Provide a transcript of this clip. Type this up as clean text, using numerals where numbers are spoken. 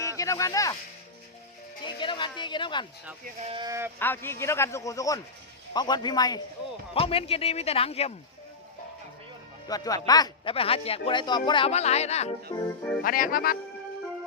จีกินน้ำกันเด้อ จีกินน้ำกัน จีกินน้ำกัน ครับ เอาจีกินน้ำกันสุขุสุคน ของขวัญปีใหม่ ของเหม็นกินดีมีแต่หนังเค็ม จวดจวดไป แล้วไปหาแจกผู้ใดต่อ ผู้ใดเอามาหลายนะ แผนกละมัด